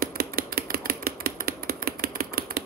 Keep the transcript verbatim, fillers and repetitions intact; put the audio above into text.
(no speech)